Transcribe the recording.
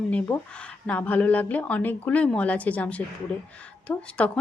নেব, না ভালো লাগলে অনেকগুলোই মল আছে জামশেদপুরে, তো তখন।